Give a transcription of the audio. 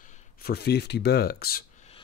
for 50 bucks.